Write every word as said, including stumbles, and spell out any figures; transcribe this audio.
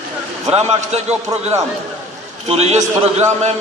W ramach tego programu, który jest programem